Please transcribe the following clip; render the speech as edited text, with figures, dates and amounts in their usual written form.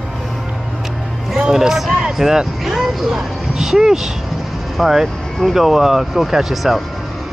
Look at this. See that? Sheesh. All right, let me go catch this out.